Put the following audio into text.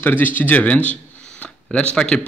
49, lecz takie